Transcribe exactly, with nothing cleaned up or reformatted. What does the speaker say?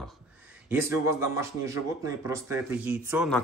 Если у вас домашние животные, просто это яйцо на